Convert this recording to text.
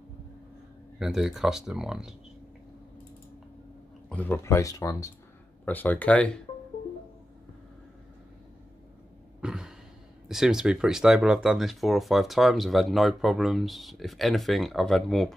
You're going to do the custom ones or the replaced ones. Press OK. It seems to be pretty stable. I've done this 4 or 5 times. I've had no problems. If anything, I've had more